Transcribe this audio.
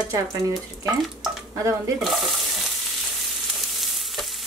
சாப் பண்ணி வச்சுருக்கேன். அதை வந்து இதில் போட்டுக்கலாம்.